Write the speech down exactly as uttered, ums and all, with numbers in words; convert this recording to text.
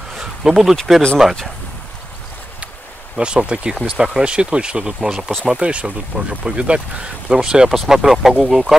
Но буду теперь знать, на что в таких местах рассчитывать, что тут можно посмотреть, что тут можно повидать. Потому что я посмотрел по Google.